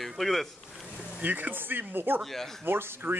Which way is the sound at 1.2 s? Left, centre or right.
Right.